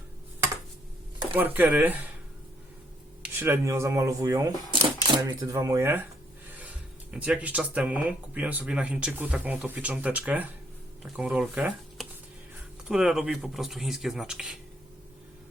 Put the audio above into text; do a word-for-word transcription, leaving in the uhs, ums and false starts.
Markery średnio zamalowują, przynajmniej te dwa moje. Więc jakiś czas temu kupiłem sobie na Chińczyku taką oto piecząteczkę, taką rolkę, która robi po prostu chińskie znaczki.